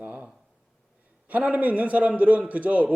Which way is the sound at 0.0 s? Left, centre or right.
Right.